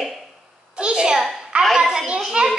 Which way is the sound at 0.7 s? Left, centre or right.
Centre.